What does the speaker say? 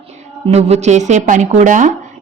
నువ్వు చేసే పని కూడా.